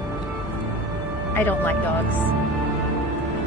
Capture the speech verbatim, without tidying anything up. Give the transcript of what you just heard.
I don't like dogs.